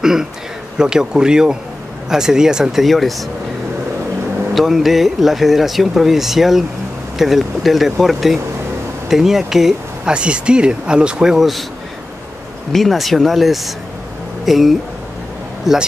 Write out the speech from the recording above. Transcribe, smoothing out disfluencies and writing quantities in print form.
Lo que ocurrió hace días anteriores, donde la Federación Provincial del Deporte tenía que asistir a los Juegos Binacionales en la